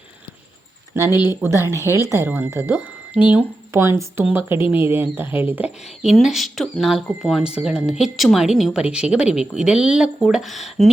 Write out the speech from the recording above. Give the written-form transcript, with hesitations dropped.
ನಾನಿಲ್ಲಿ ಉದಾಹರಣೆ ಹೇಳ್ತಾ ಇರುವಂಥದ್ದು, ನೀವು ಪಾಯಿಂಟ್ಸ್ ತುಂಬ ಕಡಿಮೆ ಇದೆ ಅಂತ ಹೇಳಿದರೆ ಇನ್ನಷ್ಟು 4 ಪಾಯಿಂಟ್ಸ್ಗಳನ್ನು ಹೆಚ್ಚು ಮಾಡಿ ನೀವು ಪರೀಕ್ಷೆಗೆ ಬರಿಬೇಕು. ಇದೆಲ್ಲ ಕೂಡ.